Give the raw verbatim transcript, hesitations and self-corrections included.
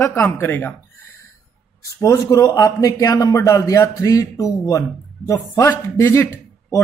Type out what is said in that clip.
काम करेगा। सपोज करो आपने क्या नंबर डाल दिया three to one, जो फर्स्ट डिजिट और।